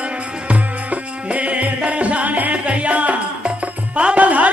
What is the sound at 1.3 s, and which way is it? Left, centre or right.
Music, right.